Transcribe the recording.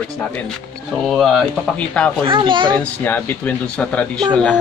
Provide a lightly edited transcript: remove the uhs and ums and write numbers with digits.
Natin. So, ipapakita ko yung difference niya between dun sa traditional na